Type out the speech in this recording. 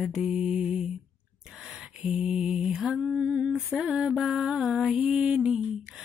दे। हे हंसवाहिनी।